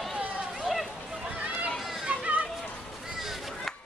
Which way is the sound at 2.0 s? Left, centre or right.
Right.